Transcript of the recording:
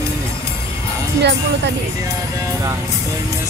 90 tadi.